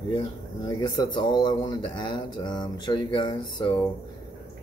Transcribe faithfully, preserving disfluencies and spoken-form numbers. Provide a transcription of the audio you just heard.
Yeah, I guess that's all I wanted to add, um, show you guys. So.